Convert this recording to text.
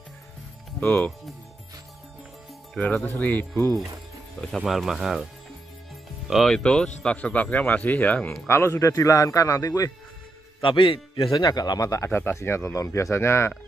Tuh. 200.000. Gak usah mahal-mahal. Oh, itu stok-stoknya masih ya. Kalau sudah dilahankan nanti gue. Tapi biasanya agak lama adaptasinya, teman-teman. Biasanya.